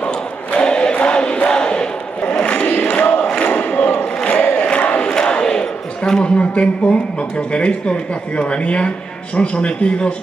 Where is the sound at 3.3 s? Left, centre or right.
Left.